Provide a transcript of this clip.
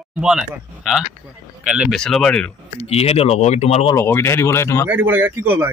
পোৱা নাই? হা, কাইলৈ বেচেলৰ পাৰ্টিটো ইহে দিব, লগৰ, তোমালোকৰ লগৰকেইটাহে দিব লাগে তোমাক। দিব লাগে, কি কৰিবা?